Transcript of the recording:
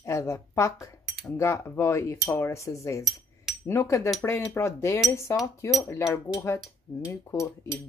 Edhe pak nga vaji i farës së zezë. Nuk e ndërpreni pra derisa t'ju largohet myku i.